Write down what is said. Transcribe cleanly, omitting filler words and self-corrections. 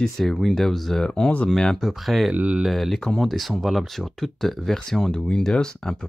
C'est Windows 11, mais à peu près les commandes sont valables sur toute version de Windows, à peu.